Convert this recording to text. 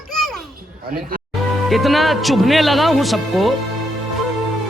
आणि इतना चुभने लगा हूं सबको.